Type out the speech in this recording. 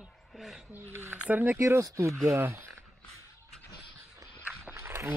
Страшное дело. Сорняки растут, да.